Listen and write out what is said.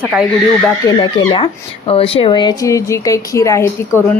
सकाळी गुढी उभा केल्या केल्या शेवयाची जी काही खीर आहे ती करून.